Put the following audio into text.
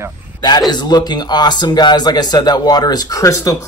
That is looking awesome, guys. Like I said, that water is crystal